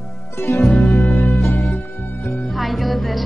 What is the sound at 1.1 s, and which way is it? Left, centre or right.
Music, left.